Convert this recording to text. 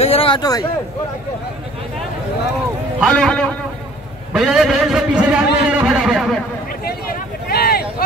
जरा ऑटो भाई। हेलो भैया, ये ट्रेन से पीछे जाने दे फटाफट।